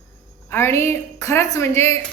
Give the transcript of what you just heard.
आणि खरंच म्हणजे.